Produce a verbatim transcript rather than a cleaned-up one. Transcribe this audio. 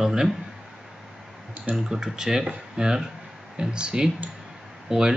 Problem. You can go to check here, you can see weld.